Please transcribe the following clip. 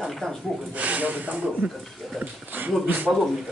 Там сбоку, я уже там был, как это, ну, без паломника.